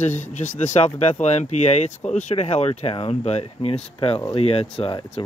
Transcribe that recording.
This is just to the south of Bethlehem, PA. It's closer to Hellertown, but municipality, it's a